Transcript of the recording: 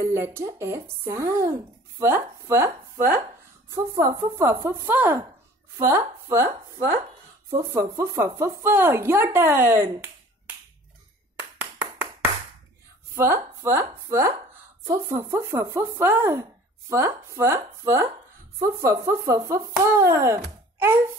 Letter F sound. F, F, F, F, F, F, F, F, F. F, F, F, F, F, F, F, F, F, F. Your turn. F, F, F, F, F, F, F, F, F. F, F, F, F, F, F, F, F, F, F. F.